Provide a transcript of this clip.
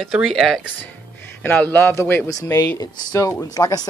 3X, and I love the way it was made. It's like I said,